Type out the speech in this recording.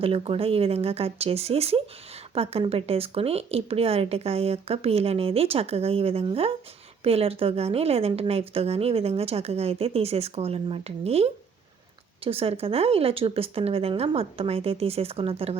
కూడా ఈ విధంగా కట్ చేసేసి పక్కన పెట్టేసుకుని ఇప్పుడు ఈ అరటికాయ యొక్క పీల్ అనేది చక్కగా ఈ విధంగా పీలర్తో కానీ లేదంటే నైఫ్తో కానీ ఈ విధంగా చక్కగా అయితే తీసేసుకోవాలన్నమాట అండి. చూసారు కదా, ఇలా చూపిస్తున్న విధంగా మొత్తం అయితే తీసేసుకున్న తర్వాత.